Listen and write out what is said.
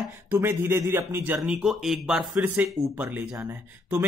तुम्हें धीरे धीरे अपनी जर्नी को एक बार फिर से ऊपर ले जाना है। तुम्हें।